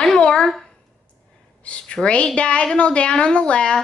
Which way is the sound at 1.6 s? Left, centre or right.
Left.